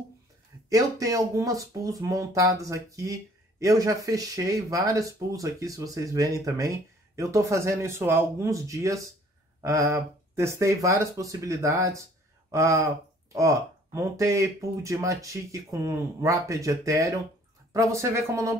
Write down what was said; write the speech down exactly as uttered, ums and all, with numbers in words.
Eu tenho algumas pools montadas aqui, eu já fechei várias pools aqui, se vocês verem também. Eu tô fazendo isso há alguns dias, uh, testei várias possibilidades. Uh, ó, montei pool de Matic com Wrapped Ethereum, para você ver como não